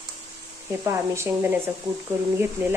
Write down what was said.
हे पहा, मी शेंगदाण्याचा कूट करून घेतलेला.